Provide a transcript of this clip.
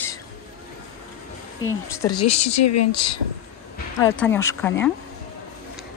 I 49, ale tanioszka, nie?